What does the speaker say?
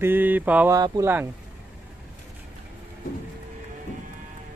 Dibawa pulang.